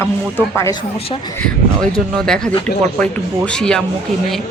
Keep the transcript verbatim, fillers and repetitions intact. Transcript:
আম্মু তো পায়ের সমস্যা, ওই জন্য দেখা যায় একটু পরপর একটু বসি আম্মুকে নিয়ে।